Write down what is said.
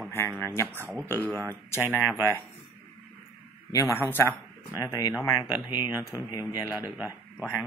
Hàng nhập khẩu từ China về, nhưng mà không sao, thì nó mang tên thương hiệu vậy là được rồi, có hãng.